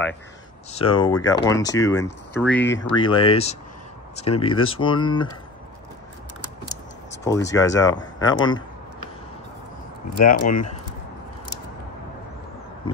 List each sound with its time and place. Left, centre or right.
0.7 s speech: centre
2.8 s speech: centre
7.1 s speech: centre
10.1 s speech: left